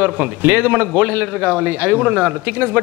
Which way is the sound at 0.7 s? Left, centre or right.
Right.